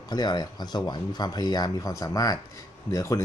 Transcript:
เขาเรียกอะไรพรสวรรค์มีความพยายามมีความสามารถเหนือคน